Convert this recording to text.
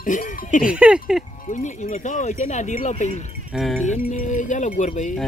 Ku nyi, yï mathawa cïn adir lɔ piny. Yen jal a guɔ̈r bei.